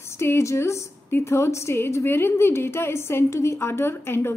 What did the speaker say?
Stage is the third stage, wherein the data is sent to the other end of